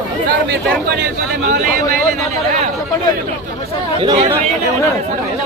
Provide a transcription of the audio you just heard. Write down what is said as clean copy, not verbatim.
Sir, మీరు పెరుకొని వెళ్ళిపోతే మా వల్ల ఏం అయ్యలేదండి.